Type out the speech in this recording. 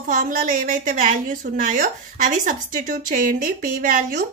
ఫార్ములాలో ఏవైతే వాల్యూస్ ఉన్నాయో అవి సబ్స్టిట్యూట్ చేయండి. P value.